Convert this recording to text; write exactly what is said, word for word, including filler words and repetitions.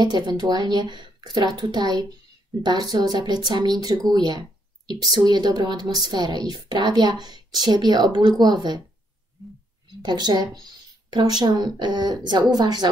Ewentualnie, która tutaj bardzo za plecami intryguje i psuje dobrą atmosferę i wprawia Ciebie o ból głowy. Także proszę, zauważ,